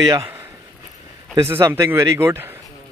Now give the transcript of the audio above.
Yeah, this is something very good.